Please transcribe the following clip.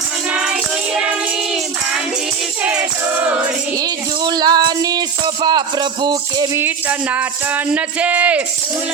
હીરની બાંધી છે દોરી. ઈ ઝૂલાની શોભા પ્રભુ કેવી ટનાટન છે.